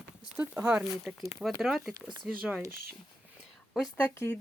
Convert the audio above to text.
Ось тут гарний такий квадратик, освіжаючий. Ось такий.